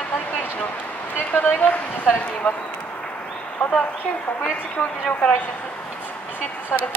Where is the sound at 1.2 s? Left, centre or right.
Left.